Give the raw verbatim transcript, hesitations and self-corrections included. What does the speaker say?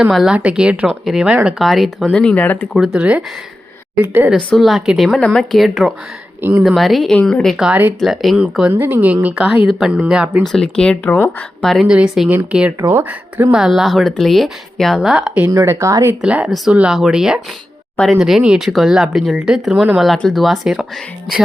நம்ம அல்லாஹ்ட்ட கேட்டுறோம், இறைவா என்னோட காரியத்தை வந்து நீ நடத்தி கொடுத்துரு சொல்லிட்டு ரசூல்லா கிட்டேயுமே நம்ம கேட்டுறோம். இந்த மாதிரி எங்களுடைய காரியத்தில் எங்களுக்கு வந்து நீங்கள் எங்களுக்காக இது பண்ணுங்க அப்படின்னு சொல்லி கேட்டுறோம், பரிந்துரை செய்யுங்கன்னு கேட்டுறோம். திரும்ப அல்லாஹ்விடத்துலையே யா அல்லாஹ் என்னோட காரியத்தில் ரசூல்லாஹுடைய பரிந்துரையை நீ ஏற்றுக்கொள்ள அப்படின்னு சொல்லிட்டு திரும்ப நம்ம அல்லாஹ்ட்ட துவா செய்கிறோம்.